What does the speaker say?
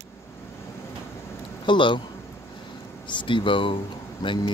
Hello, Steve-O Magneto.